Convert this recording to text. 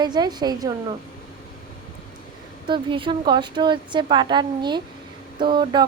যায় সেই জন্য। তো ভীষণ কষ্ট হচ্ছে পাটা নিয়ে। তো।